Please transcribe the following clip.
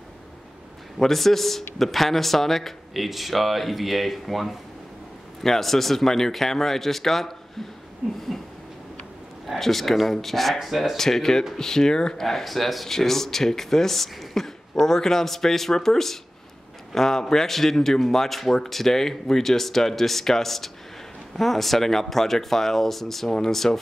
What is this? The Panasonic? EVA 1. Yeah, so this is my new camera I just got. Just gonna take it here. Access to. Just take this. We're working on Space Rippers. We actually didn't do much work today. We just discussed setting up project files and so on and so